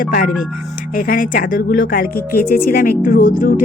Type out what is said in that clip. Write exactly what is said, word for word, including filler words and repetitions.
পারবে। এখানে চাদরগুলো কালকে কেচেছিলাম, একটু রোদ্র উঠে।